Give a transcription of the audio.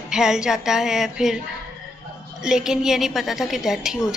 फैल जाता है फिर, लेकिन ये नहीं पता था कि डेथ ही हो।